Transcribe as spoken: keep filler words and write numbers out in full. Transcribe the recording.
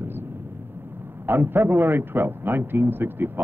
On February twelfth, nineteen sixty-five,